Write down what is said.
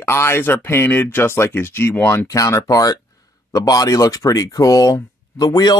Eyes are painted just like his G1 counterpart. The body looks pretty cool. The wheels